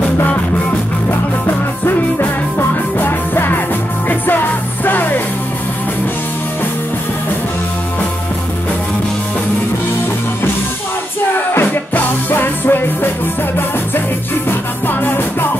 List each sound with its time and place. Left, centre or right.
3.0 s music: left
4.8 s music: left
11.3 s music: left
14.9 s music: left